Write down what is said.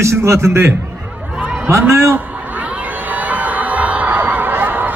주시는 것 같은데 맞나요?